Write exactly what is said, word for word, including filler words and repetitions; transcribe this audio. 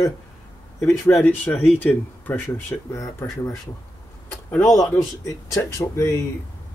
If it's red, it's a heating pressure uh, pressure vessel. And all that does, it takes up the